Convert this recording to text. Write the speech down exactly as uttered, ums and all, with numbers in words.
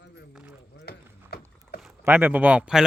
ไปแบบบ่บอกไผ.